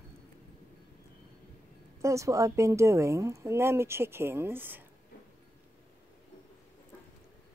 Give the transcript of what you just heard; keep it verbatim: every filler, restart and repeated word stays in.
That's what I've been doing. And they're my chickens.